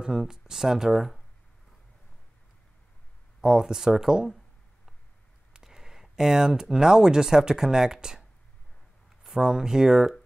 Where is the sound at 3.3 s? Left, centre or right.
Centre.